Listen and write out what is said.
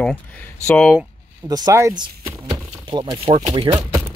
So the sides, pull up my fork over here.